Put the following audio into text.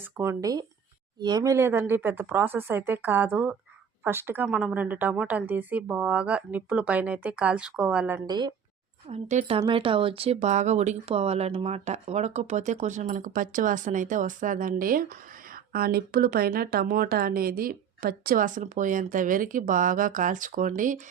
చేసుకోండి. ఏమీ లేదండి, పెద్ద ప్రాసెస్ అయితే కాదు. ఫస్ట్గా మనం 2 టమోటాలు తీసి బాగా నిప్పుల పైన అయితే కాల్చుకోవాలండి. అంటే టమాటా వచ్చి బాగా ఉడికిపోవాలన్నమాట. ఉడకపోతే కొంచెం మనకు పచ్చి వాసన అయితే వస్తుందండి. ఆ నిప్పుల పైన టమోటా అనేది పచ్చి వాసన పోయేంత వరకు బాగా కాల్చుకోండి.